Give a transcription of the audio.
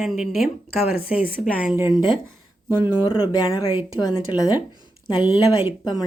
രണ്ടിന്റെയും cover size plant ഉണ്ട്. 300 രൂപയാണ് റേറ്റ് വന്നിട്ടുള്ളത്. നല്ല വലിപ്പമുള്ള.